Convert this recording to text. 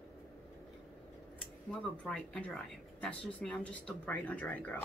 More of a bright under eye. That's just me. I'm just a bright under eye girl.